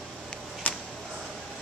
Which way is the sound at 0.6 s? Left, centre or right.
Left.